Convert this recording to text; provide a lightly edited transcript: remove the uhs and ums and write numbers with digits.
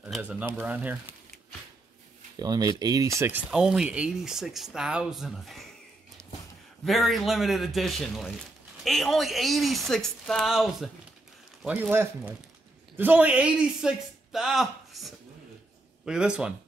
It has a number on here. They only made 86, only 86,000 of it. Very limited edition. Like, only 86,000. Why are you laughing, Mike? There's only 86,000. Look at this one.